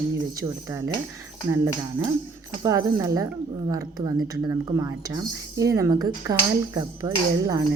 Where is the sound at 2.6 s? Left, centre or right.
Centre.